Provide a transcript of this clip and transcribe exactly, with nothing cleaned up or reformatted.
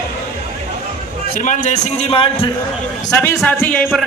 श्रीमान जय सिंह जी मांठ, सभी साथी यहीं पर।